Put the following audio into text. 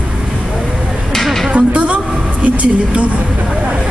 Con todo, échele todo.